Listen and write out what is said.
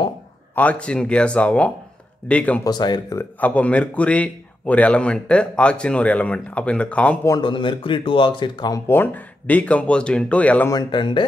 Oxygen கேஸாகவும் decompose ஆகிருக்குது. அப்போ mercury ஒரு எலமெண்ட்டு, ஆக்சிஜன் ஒரு எலமெண்ட். அப்போ இந்த காம்பவுண்ட் வந்து mercury 2 oxide compound decomposed into element and.